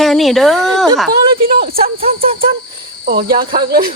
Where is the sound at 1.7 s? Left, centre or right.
Right.